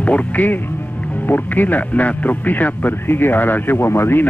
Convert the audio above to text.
¿Por qué la tropilla persigue a la yegua madrina?